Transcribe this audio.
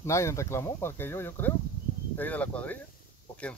Nadie reclamó, porque yo creo, de ahí de la cuadrilla, o quién.